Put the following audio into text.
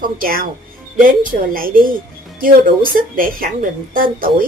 Phong trào, đến rồi lại đi, chưa đủ sức để khẳng định tên tuổi.